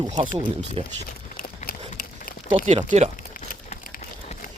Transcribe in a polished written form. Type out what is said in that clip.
하수구 냄새야. 씨. 또 뛰라, 뛰라.